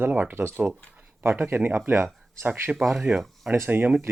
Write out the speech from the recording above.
वाटत असतो. पाठक यांनी आपल्या साक्षेपार्ह आणि संयमित.